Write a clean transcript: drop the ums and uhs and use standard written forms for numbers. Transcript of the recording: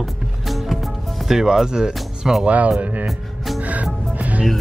Dude, why does it smell loud in here? Music.